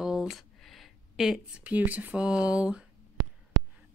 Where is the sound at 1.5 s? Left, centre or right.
Right.